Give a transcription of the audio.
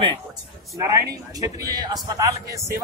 में नारायणी क्षेत्रीय अस्पताल के सेवा।